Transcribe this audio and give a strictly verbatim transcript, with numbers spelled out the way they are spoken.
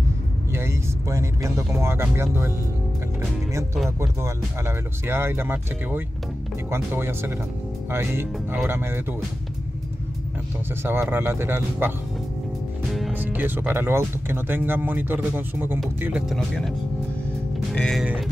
Y ahí pueden ir viendo cómo va cambiando el, el rendimiento de acuerdo al, a la velocidad y la marcha que voy y cuánto voy acelerando. Ahí ahora me detuve. Entonces esa barra lateral baja. Así que eso, para los autos que no tengan monitor de consumo de combustible, este no tiene. Eh,